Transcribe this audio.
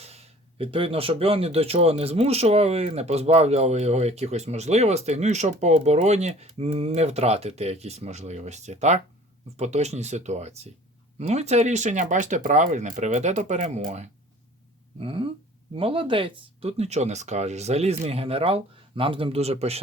Відповідно, щоб його ні до чого не змушували, не позбавляли його якихось можливостей, ну і щоб по обороні не втратити якісь можливості, так? В поточній ситуації. Ну і це рішення, бачите, правильне, приведе до перемоги. Молодець, тут нічого не скажеш. Залізний генерал, нам з ним дуже пощастило.